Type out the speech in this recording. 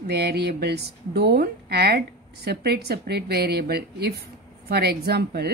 Variables. Don't add separate separate variable. If, for example,